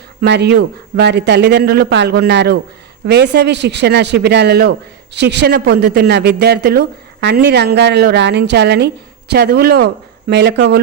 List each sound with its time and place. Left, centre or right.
0.2 s a woman's voice: right